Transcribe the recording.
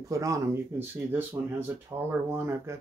Put on them. You can see this one has a taller one. I've got